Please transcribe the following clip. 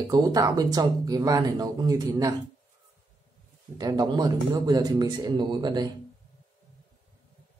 Cấu tạo bên trong của cái van này nó cũng như thế nào để đóng mở được nước. Bây giờ thì mình sẽ nối vào đây.